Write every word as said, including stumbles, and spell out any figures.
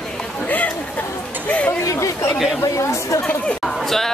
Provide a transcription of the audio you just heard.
Ang gigil ko, iba-iba yung song. So I